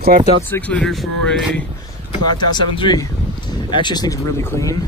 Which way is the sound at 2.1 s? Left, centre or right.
Centre.